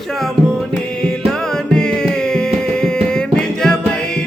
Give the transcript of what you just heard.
నీలోనే నిజమైన.